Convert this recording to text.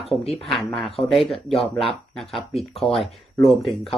คมที่ผ่านมาเขาได้ยอมรับนะครับบิตคอยน์รวมถึงเขา